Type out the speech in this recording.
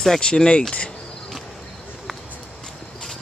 Section 8.